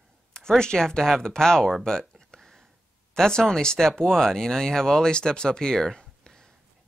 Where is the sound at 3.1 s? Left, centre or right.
Centre.